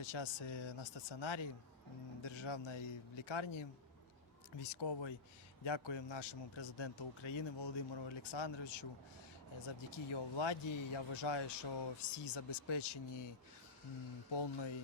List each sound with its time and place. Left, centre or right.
0.0 s a man's voice: left
9.6 s a man's voice: left
12.1 s a man's voice: left